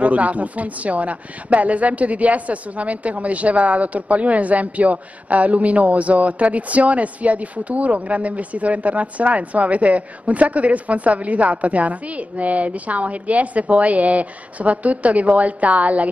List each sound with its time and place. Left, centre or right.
0.0 s a woman's voice: right